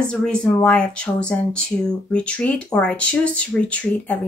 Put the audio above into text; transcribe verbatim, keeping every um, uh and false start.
Is the reason why I've chosen to retreat, or I choose to retreat every